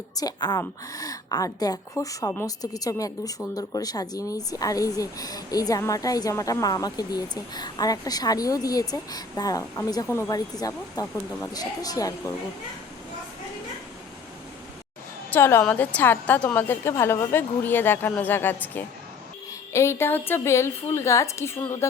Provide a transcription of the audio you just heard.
হচ্ছে আম। আর দেখো সমস্ত কিছু আমি একদম সুন্দর করে সাজিয়ে নিয়েছি। আর এই যে এই জামাটা মা আমাকে দিয়েছে, আর একটা শাড়িও দিয়েছে। দাঁড়াও, আমি যখন ও বাড়িতে যাব তখন তোমাদের সাথে শেয়ার করব। চলো আমাদের ছাদটা তোমাদেরকে ভালোভাবে ঘুরিয়ে দেখানো যাক আজকে। এইটা হচ্ছে বেল ফুল গাছ, কি সুন্দর।